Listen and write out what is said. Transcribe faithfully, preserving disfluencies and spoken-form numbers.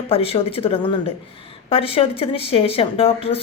പരിശോധിച്ചു തുടങ്ങുന്നുണ്ട്. പരിശോധിച്ചതിന് ശേഷം ഡോക്ടർ.